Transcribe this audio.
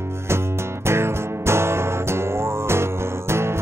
Everybody.